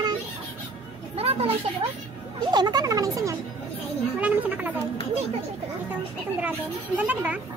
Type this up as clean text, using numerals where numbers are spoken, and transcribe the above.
Barato lang siya doon. Hindi, magkano naman ang isa niyan? Wala naman siya nakalagay. Hindi, ito. Itong dragon. Ang ganda, di ba?